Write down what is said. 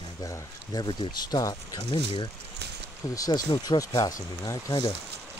And never did stop, come in here, because it says no trespassing, and I kind of